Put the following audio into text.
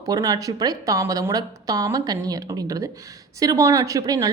பொருணாட்சிப்படை தாமத முடத்தாம கன்னியர் அப்படின்றது. சிறுபாணாற்றுப்படை.